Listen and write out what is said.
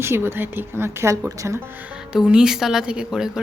বোধহয়, ঠিক আমার খেয়াল পড়ছে না। তো 19 তলা থেকে করে করে।